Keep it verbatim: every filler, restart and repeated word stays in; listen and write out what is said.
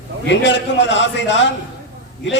எங்களுக்கும் அது ஆசைதான்.